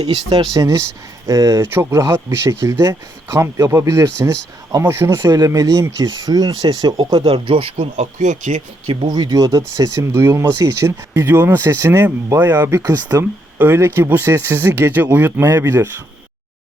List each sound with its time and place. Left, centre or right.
0.0 s speech: right
8.9 s speech: right